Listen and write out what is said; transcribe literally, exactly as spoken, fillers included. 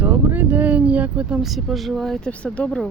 Добрий день, як ви там всі поживаєте? Все добре?